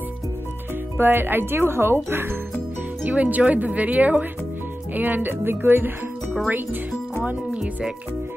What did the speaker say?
But I do hope you enjoyed the video and the good, great on music.